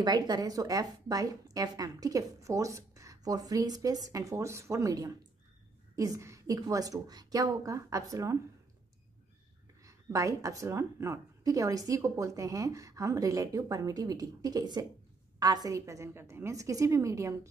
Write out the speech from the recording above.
Divide करें, सो F by FM, ठीक है, force for free space and force for medium is equals to क्या होगा, epsilon by epsilon not, ठीक है। और इसी को बोलते हैं हम रिलेटिव परमिटिविटी, ठीक है, इसे आर से रिप्रेजेंट करते हैं। मीन्स किसी भी मीडियम।